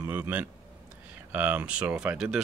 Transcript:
movement. So if I did this